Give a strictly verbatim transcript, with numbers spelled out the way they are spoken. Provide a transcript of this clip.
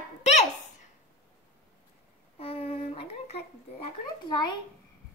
This. Um, I'm gonna cut this. I'm gonna try.